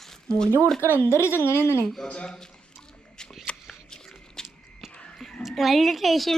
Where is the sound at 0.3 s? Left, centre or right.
Left.